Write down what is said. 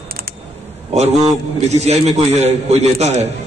और वो बीसीसीआई में कोई है, कोई नेता है।